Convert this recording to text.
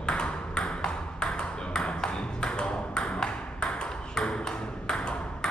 Ja, und als nächstes war gemacht Shoulder.